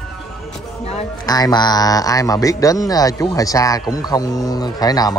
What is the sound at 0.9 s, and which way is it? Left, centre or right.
A man's voice, centre.